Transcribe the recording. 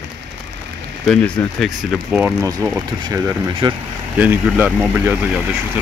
Denizli'nin tekstili, bornozu, o tür şeyler meşhur. Yeni Güller Mobilya'da ya da şu.